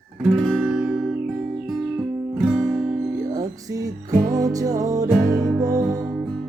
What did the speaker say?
อยากสิขอเจ้าได้บ่